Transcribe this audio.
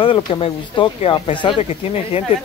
De lo que me gustó, que a pesar de que tiene gente,